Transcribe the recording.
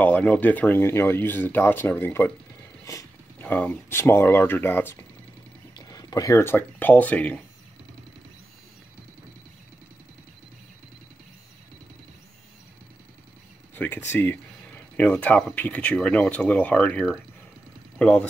I know dithering, you know, it uses the dots and everything, but smaller, larger dots. But here it's like pulsating. So you can see, you know, the top of Pikachu. I know it's a little hard here with all the